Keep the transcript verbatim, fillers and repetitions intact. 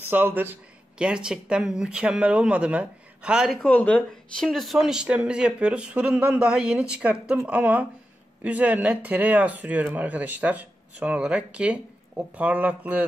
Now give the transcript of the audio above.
Saldır. Gerçekten mükemmel olmadı mı? Harika oldu. Şimdi son işlemimizi yapıyoruz. Fırından daha yeni çıkarttım ama üzerine tereyağı sürüyorum arkadaşlar. Son olarak ki o parlaklığı.